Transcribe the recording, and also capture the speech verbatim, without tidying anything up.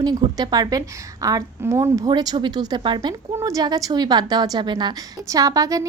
ঘুরতে পারবেন আর মন ভরে ছবি তুলতে পারবেন, কোনো জায়গা ছবি বাদ দেওয়া যাবে না। চা বাগানে।